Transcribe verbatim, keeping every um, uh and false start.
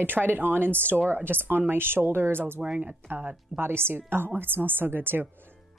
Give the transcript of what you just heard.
I tried it on in store, just on my shoulders. I was wearing a, a bodysuit. Oh, it smells so good too.